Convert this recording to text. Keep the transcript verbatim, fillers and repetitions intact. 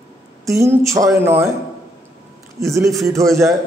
তিন ছয় নয় ইজিলি ফিট হয়ে যায়।